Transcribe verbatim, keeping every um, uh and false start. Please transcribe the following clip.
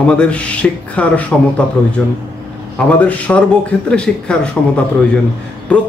আমাদের শিক্ষার সমতা প্রয়োজন, আমাদের সর্বক্ষেত্রে শিক্ষার সমতা প্রয়োজন।